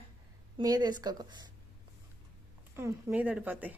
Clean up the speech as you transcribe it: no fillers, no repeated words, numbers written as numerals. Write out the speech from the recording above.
మీద వేసుకోకు, మీద పడిపోతాయి.